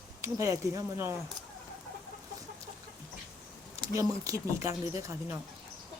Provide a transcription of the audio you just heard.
มีไผอยากกินนำบ่น้อ อย่าเบิ่งคลิปนี้กลางดึกเด้อค่ะพี่น้อง